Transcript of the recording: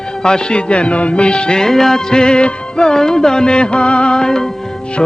হাসি যেন মিশে আছে ক্রন্দনে হায়।